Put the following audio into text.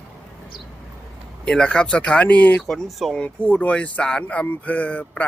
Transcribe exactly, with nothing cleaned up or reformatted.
นี่แหละครับสถานีขนส่งผู้โดยสารอำเภอปรา